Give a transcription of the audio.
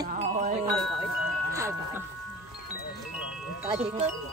Rồi. Thôi khỏi. Rồi chị cứ.